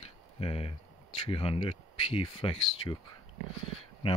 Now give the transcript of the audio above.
300P flex tube. Now.